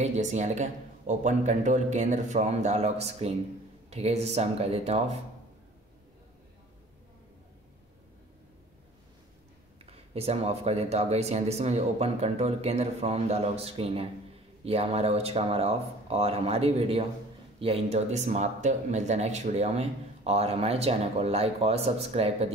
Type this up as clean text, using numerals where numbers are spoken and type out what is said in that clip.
जैसे यहाँ लिखा है ओपन कंट्रोल केंद्र from the lock screen, ठीक है, इसे हम कर देते हैं ऑफ, इसे हम ऑफ कर देते हैं। गाइस यहाँ देखिए मुझे ओपन कंट्रोल केंद्र from the lock screen है, यह हमारा हो चुका हमारा ऑफ। और हमारी वीडियो यहीं तो होती समाप्त। मिलते हैं नेक्स्ट वीडियो में, और हमारे चैनल को लाइक और सब्सक्राइब कर।